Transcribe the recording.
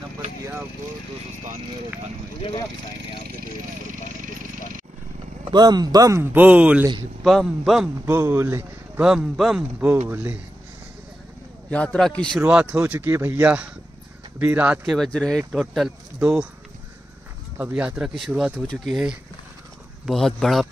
Number दिया आपको 297 और 98, जब वापिस आएंगे यहाँ पे तो ये नंबर उठाना 297। बम बम बोले, बम बम बोले, बम बम बोले। यात्रा की शुरुआत हो चुकी है भैया। अभी रात के बज रहे टोटल 2। अब यात्रा की शुरुआत हो चुकी है। बहुत बड़ा।